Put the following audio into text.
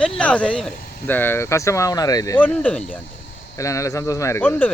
எல்லா வசதியும் இருக்கு. இந்த கஷ்டமாக உணர இல்லையா? ஒன்றும் இல்லை, ஒன்றும் இல்லை. எல்லாம் நல்ல சந்தோஷமா இருக்கு. ஒன்றும்.